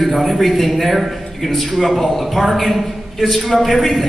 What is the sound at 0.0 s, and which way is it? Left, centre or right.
A man's voice, centre.